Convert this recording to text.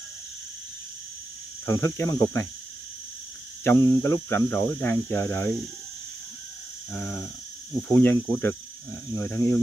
Thưởng thức trái măng cụt này trong cái lúc rảnh rỗi đang chờ đợi phu nhân của Trực, người thân yêu.